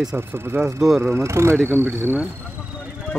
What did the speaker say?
750 2 में comedy competition में।